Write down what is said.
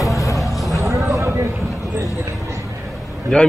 Ya.